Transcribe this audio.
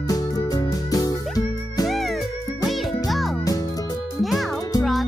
Way to go! Now draw